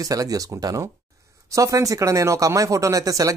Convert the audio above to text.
Select చేసుకుంటాను. So friends, ఇక్కడ నేను ఒక అమ్మాయి ఫోటోని అయితే సెలెక్ట్